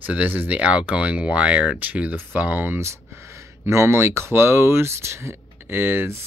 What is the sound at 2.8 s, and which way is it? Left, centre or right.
Speech, right.